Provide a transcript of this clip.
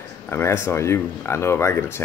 I mean, that's on you. I know if I get a chance.